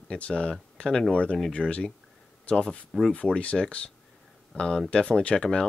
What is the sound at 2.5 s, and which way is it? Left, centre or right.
Speech, centre.